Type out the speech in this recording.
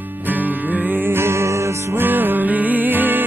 And grace will lead.